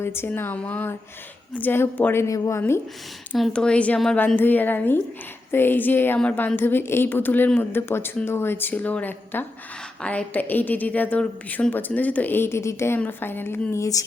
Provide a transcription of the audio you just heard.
হয়েছে না আমার। যাই হোক, পরে নেব আমি। তো এই যে আমার বান্ধবী আর আমি, তো এই যে আমার বান্ধবীর এই পুতুলের মধ্যে পছন্দ হয়েছিল ওর একটা, আর একটা এই টেডিটা তোর ভীষণ পছন্দ হয়েছে, তো এই টেডিটাই আমরা ফাইনালি নিয়েছি।